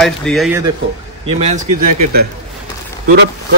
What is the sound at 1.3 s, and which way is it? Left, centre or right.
Speech, right.